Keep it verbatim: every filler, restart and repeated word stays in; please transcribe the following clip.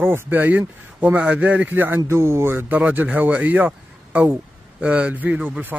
باين. ومع ذلك اللي عنده الدراجة الهوائية أو آه، ال vélo.